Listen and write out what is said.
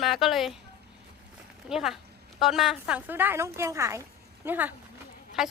มาก็เลย นี่ค่ะ ตอนมาสั่งซื้อได้น้องเกียงขาย นี่ค่ะ